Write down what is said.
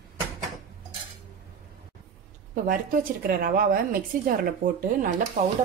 இப்போ வறுத்து வச்சிருக்கிற ரவாவை மிக்சி ஜாரில் போட்டு நல்லா பவுடர்.